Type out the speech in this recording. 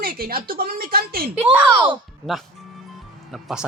Kay naadto pa man may kantin. Bitaw! Na. Napasa.